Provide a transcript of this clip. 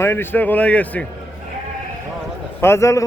Hayırlı işler, kolay gelsin. Pazarlık.